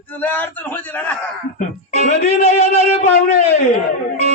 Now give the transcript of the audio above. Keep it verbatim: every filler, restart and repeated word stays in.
तुला अडचण होती ना. कधी नाही येणारे पाहुणे.